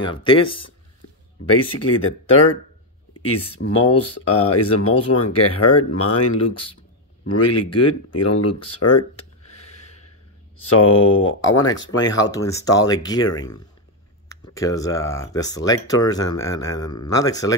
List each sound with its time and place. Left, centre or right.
0.0 s speech: centre
1.5 s speech: left
3.6 s speech: left
4.0 s speech: left
10.7 s speech: left
11.9 s speech: centre
13.3 s speech: left
14.5 s speech: centre